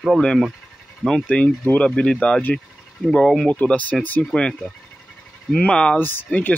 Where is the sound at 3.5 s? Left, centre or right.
Left.